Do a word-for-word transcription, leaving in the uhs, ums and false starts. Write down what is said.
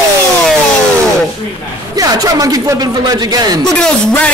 Yeah, try monkey flipping for ledge again. Look at those.